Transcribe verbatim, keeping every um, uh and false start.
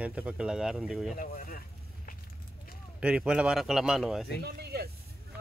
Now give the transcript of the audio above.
Gente para que la agarren, digo yo. Pero después la agarra con la mano, así. Sí.